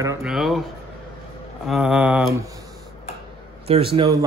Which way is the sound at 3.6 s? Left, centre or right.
Right.